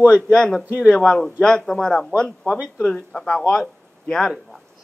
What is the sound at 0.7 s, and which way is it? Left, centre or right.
Speech, right.